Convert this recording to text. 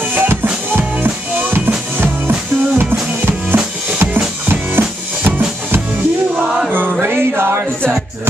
You are a radar detector.